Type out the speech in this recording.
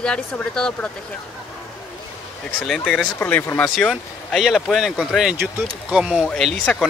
Y sobre todo proteger. Excelente, gracias por la información. Ahí ya la pueden encontrar en YouTube como Elisa con